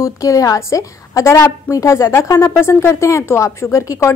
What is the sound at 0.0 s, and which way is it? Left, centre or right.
A woman's voice, left.